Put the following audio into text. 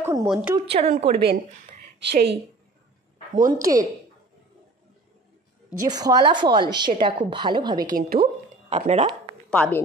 যখন মন্ত্র উচ্চারণ করবেন, সেই মন্ত্রের যে ফলাফল সেটা খুব ভালোভাবে কিন্তু আপনারা পাবেন।